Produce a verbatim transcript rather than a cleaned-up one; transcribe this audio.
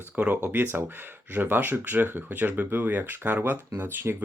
Skoro obiecał, że wasze grzechy, chociażby były jak szkarłat, nad śnieg.